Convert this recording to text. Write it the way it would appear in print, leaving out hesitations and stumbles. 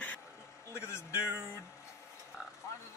Look at this dude.